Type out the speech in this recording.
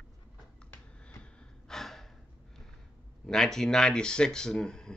1996 and